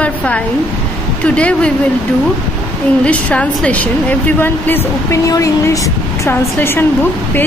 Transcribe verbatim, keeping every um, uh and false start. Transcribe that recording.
Are fine. Today we will do English translation. Everyone, please open your English translation book, page.